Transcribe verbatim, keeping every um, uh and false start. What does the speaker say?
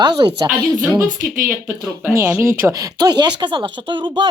Оказується, А він зробив скільки, як Петро Перший? Ні, він нічого. Той, я ж казала, що той рубає.